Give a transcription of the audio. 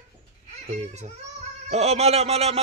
ທະວີໄປຊະ. ມາແລ້ວ ມາແລ້ວ ມາ.